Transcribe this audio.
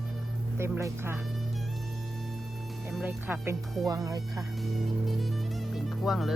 เต็มเลยค่ะ เต็มเลยค่ะ เป็นพวงเลยค่ะ เป็นพวงเล